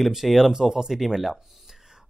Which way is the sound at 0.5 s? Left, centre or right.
Right.